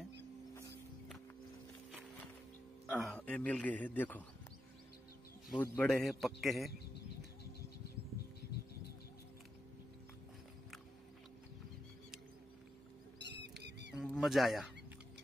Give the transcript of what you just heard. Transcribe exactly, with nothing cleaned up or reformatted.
हाँ, ये मिल गए हैं, देखो बहुत बड़े हैं, पक्के हैं। मजा आया।